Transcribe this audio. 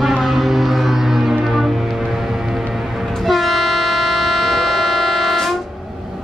(no speech)